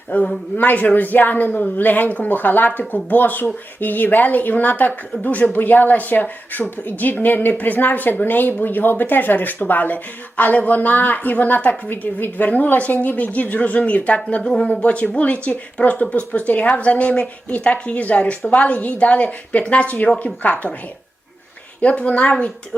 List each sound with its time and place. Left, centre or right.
0.1 s speech: left
14.4 s speech: centre
14.7 s speech: left
21.8 s speech: left